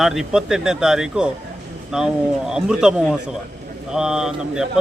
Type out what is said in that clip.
ನಾಡ್ದು 28ನೇ ತಾರೀಕು ನಾವು ಅಮೃತ ಮಹೋತ್ಸವ, ನಮ್ಮದು.